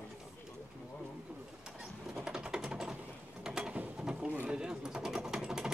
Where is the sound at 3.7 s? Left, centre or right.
Right.